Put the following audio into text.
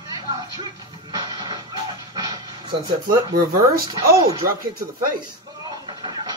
Sunset flip, reversed. Oh, drop kick to the face.